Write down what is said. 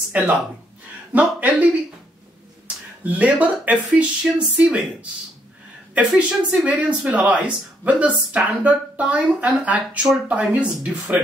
LRV. Now LEV, labor efficiency variance. Efficiency variance will arise when the standard time and actual time is different.